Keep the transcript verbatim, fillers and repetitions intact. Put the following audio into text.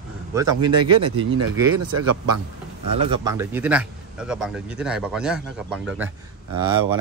Với dòng Hyundai Getz này thì như là ghế nó sẽ gập bằng, à, nó gập bằng được như thế này, nó gập bằng được như thế này bà con nhé, nó gập bằng được này. À, bà con.